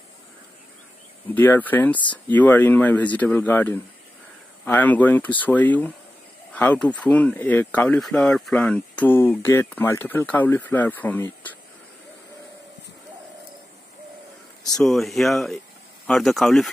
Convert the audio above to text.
Dear friends, you are in my vegetable garden. I am going to show you how to prune a cauliflower plant to get multiple cauliflower from it. So here are the cauliflower.